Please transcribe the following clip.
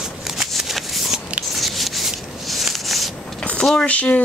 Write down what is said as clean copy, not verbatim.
Flourishes.